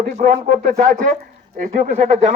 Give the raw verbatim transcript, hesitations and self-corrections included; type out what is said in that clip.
অধিগ্রহণ করতে চাইছে, এসডিওকে সেটা জানা।